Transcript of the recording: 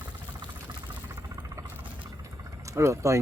Ano, toy.